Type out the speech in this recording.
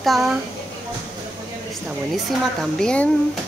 Está buenísima también.